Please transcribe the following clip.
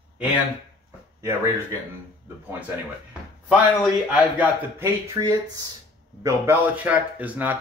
And, yeah, Raiders getting the points anyway. Finally, I've got the Patriots. Bill Belichick is not